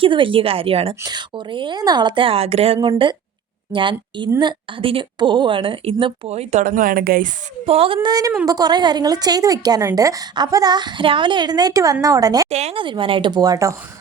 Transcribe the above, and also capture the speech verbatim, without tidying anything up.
എനിക്കിത് വലിയ കാര്യമാണ്. കുറേ നാളത്തെ ആഗ്രഹം കൊണ്ട് ഞാൻ ഇന്ന് അതിന് പോവാണ്, ഇന്ന് പോയി തുടങ്ങുവാണ് ഗൈസ്. പോകുന്നതിന് മുമ്പ് കുറേ കാര്യങ്ങൾ ചെയ്തു വെക്കാനുണ്ട്. അപ്പോൾ ദാ രാവിലെ എഴുന്നേറ്റ് വന്ന ഉടനെ തേങ്ങ തിരുമാനായിട്ട് പോവാട്ടോ.